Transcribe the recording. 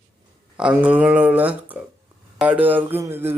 അംഗങ്ങളുള്ള കാർഡുകാർക്കും ഇത്.